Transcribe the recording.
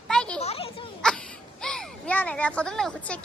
딸기. 미안해, 내가 더듬는 거 고칠게.